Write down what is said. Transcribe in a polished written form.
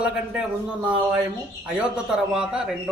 కంటే ముందున్న ఆలయము, అయోధ్య తర్వాత రెండో.